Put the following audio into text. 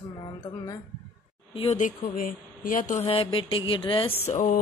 सामान तुमने। यो देखो बे, या तो है बेटे की ड्रेस। और।